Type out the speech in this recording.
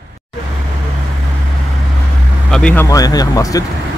अभी हम आए हैं यहाँ मस्जिद।